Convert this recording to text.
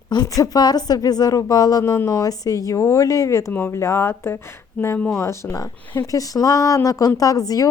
А тепер собі зарубала на носі: Юлі відмовляти не можна. Пішла на контакт з